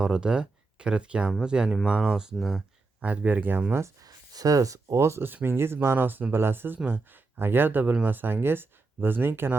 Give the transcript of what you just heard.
Kiritganmiz, ya'ni ma'nosini aytib berganmiz. Siz o'z ismingiz ma'nosini bilasizmi? Agarda bilmasangiz, bizning kanal.